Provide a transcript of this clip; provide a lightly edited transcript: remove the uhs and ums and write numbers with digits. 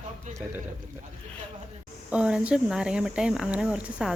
ഓറഞ്ചും നാരങ്ങ മിഠായും അങ്ങനെ കുറച്ച്.